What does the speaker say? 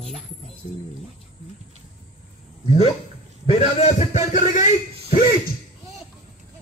Look, बिना से turn कर गई, खींच।